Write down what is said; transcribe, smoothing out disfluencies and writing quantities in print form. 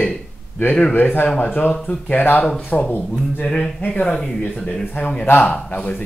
뇌를 왜 사용하죠? To get out of trouble. 문제를 해결하기 위해서 뇌를 사용해라 라고 해서.